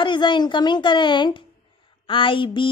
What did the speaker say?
Is a incoming current, IB.